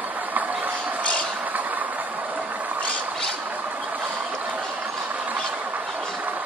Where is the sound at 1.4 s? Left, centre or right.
Right.